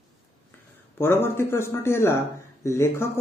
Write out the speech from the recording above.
ପରବର୍ତ୍ତୀ ପ୍ରଶ୍ନଟି ହେଲା, ଲେଖକ।